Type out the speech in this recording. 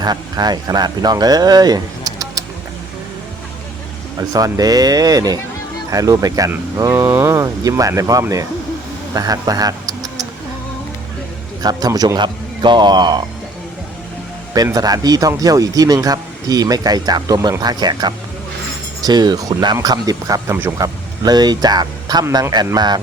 ฮักให้ขนาดพี่น้องเอ้ย อันซ่อนเด้นี่ถ่ายรูปไปกันโอ้ยิ้มหวานในพร้อมเนี่ย ตาหักตาหัก ครับท่านผู้ชมครับก็ เป็นสถานที่ท่องเที่ยวอีกที่หนึ่งครับ ที่ไม่ไกลจากตัวเมืองท่าแขกครับ ชื่อขุนน้ำคำดิบครับท่านผู้ชมครับ เลยจากถ้ำนางแอ่นมา